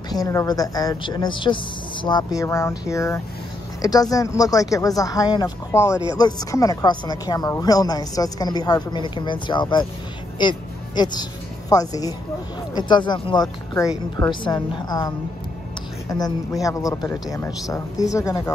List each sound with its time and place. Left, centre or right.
0.1 s speech: centre